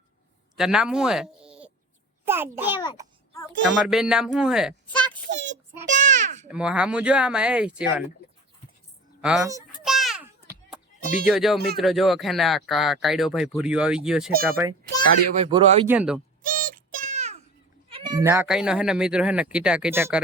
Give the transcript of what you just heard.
તાર નામ શું હે? તમાર બેન નામ શું હે? હામું જો આમાં એ શિવાન. હા, બીજો જો મિત્રો, જો ખેને આ કાયડો ભાઈ ભૂરિયો આવી ગયો છે. કા ભાઈ, કાળિયો ભાઈ ભૂરો આવી ગયો ને તો ના કઈ નો હે ને મિત્રો, હે ને કીટા કીટા કરે.